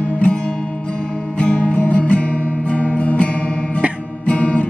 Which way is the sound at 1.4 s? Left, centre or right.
Left.